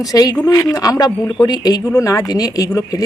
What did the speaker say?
সেইগুলোই আমরা ভুল করি, এইগুলো না জেনে এইগুলো ফেলে।